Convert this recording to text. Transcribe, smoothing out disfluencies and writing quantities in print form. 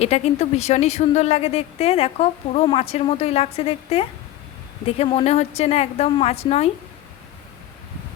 এটা কিন্তু ভীষণই সুন্দর লাগে দেখতে। দেখো পুরো মাছের মতোই লাগছে দেখতে, দেখে মনে হচ্ছে না একদম মাছ নয়।